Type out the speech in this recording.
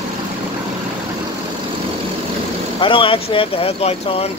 I don't actually have the headlights on.